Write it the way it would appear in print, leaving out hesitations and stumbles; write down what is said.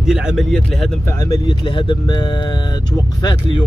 ديال عملية الهدم. فعملية الهدم توقفات اليوم.